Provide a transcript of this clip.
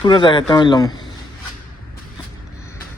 পুরো দেখাইতে পারলাম।